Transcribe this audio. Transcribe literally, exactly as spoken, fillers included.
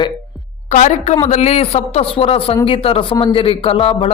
ಕಾರ್ಯಕ್ರಮದಲ್ಲಿ ಸಪ್ತಸ್ವರ ಸಂಗೀತ ರಸಮಂಜರಿ ಕಲಾ.